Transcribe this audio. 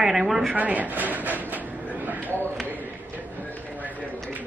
It. I want to try it.